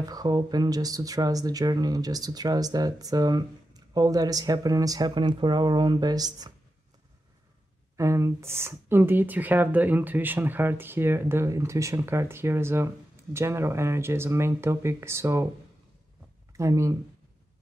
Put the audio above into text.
Hope and just to trust the journey, just to trust that all that is happening is happening for our own best. And indeed, you have the intuition card here, the intuition card here as a general energy, as a main topic. So, I mean,